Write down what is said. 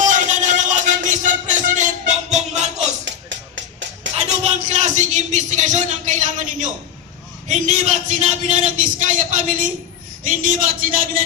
Ay nananawagan, Mr. President Bongbong Marcos. Ano bang klaseng investigasyon ang kailangan ninyo? Hindi ba sinabi na ng Discaya family? Hindi ba sinabi na